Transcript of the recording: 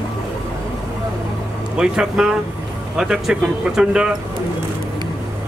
बैठकमा अध्यक्ष प्रचण्ड।